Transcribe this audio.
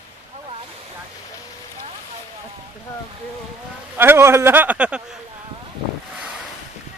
Ay, wala.